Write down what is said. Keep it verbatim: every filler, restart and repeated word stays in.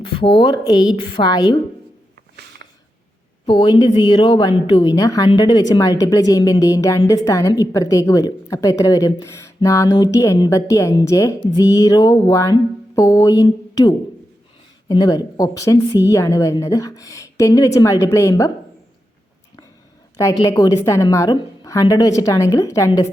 Four eight five point zero one ടുവിന് hundred വെച്ച് multiply ചെയ്യുമ്പോൾ എന്ത് ചെയ്യും? രണ്ട് സ്ഥാനം ഇപ്പുറത്തേക്ക് വരും. അപ്പോൾ എത്ര വരും? നാനൂറ്റി എൺപത്തി അഞ്ച് zero one point two എന്ന് വരും. ഓപ്ഷൻ സി ആണ് വരുന്നത്. ടെന്ന് വെച്ച് മൾട്ടിപ്ലൈ ചെയ്യുമ്പം റൈറ്റിലേക്ക് ഒരു സ്ഥാനം മാറും. ഹൺഡ്രഡ് വെച്ചിട്ടാണെങ്കിൽ രണ്ട്.